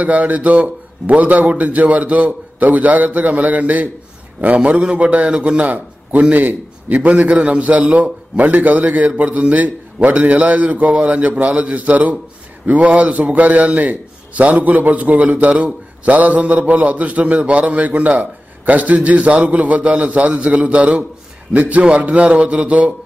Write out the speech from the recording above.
గాడితో బోల్తా కొట్టించే వారితో తగు జాగ్రత్తగా మెలగండి. మరుగున పడ్డాయనుకున్న కొన్ని ఇబ్బందికరమైన అంశాల్లో మళ్లీ కదలిక ఏర్పడుతుంది. వాటిని ఎలా ఎదుర్కోవాలని చెప్పి ఆలోచిస్తారు. వివాహాది శుభకార్యాల్ని సానుకూలపరుచుకోగలుగుతారు. చాలా సందర్భాల్లో అదృష్టం మీద భారం వేయకుండా కష్టించి సానుకూల ఫలితాలను సాధించగలుగుతారు. నిత్యం అరటినార వత్తులతో.